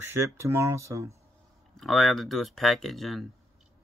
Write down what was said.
Ship tomorrow, so all I have to do is package and.